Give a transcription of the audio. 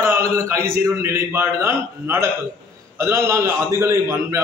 ஆளுகளை கைது செய்கிற நிலைப்பாடு தான் நடக்குது. அதனால் நாங்கள் அதுகளை.